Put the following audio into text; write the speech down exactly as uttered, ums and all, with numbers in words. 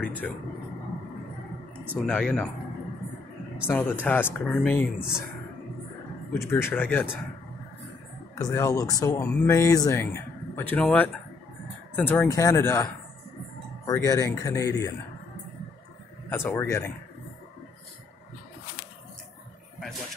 Forty-two. So now you know. So now the task remains. Which beer should I get? Because they all look so amazing. But you know what? Since we're in Canada, we're getting Canadian. That's what we're getting.